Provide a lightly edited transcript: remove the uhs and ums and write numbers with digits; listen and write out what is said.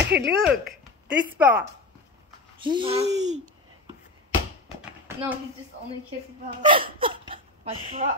Look, this spot. No, he just only cares about my crop.